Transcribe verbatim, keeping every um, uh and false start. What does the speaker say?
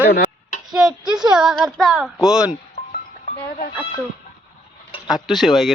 शेतची सेवा करता. कोण? आतू. आत्तू सेवा.